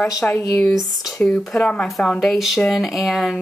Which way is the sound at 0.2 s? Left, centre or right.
Centre.